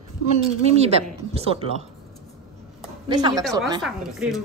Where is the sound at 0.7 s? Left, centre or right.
Centre.